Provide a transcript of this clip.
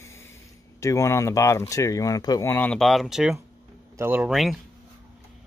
Do one on the bottom too. You want to put one on the bottom too? That little ring?